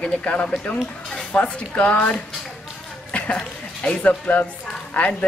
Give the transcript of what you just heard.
കഴിഞ്ഞാൽ കാണാൻ പറ്റും. First card Ace of Clubs and.